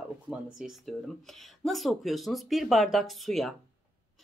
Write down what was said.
Okumanızı istiyorum. Nasıl okuyorsunuz? Bir bardak suya.